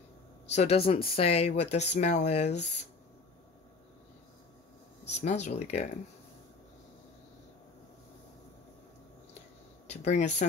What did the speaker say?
So it doesn't say what the smell is. It smells really good. To bring a sense